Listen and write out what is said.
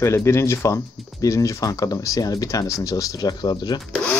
Şöyle birinci fan kademesi, yani bir tanesini çalıştıracak sadece.